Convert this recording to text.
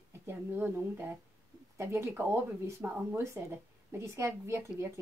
At jeg møder nogen, der virkelig kan overbevise mig om modsatte. Men de skal virkelig, virkelig.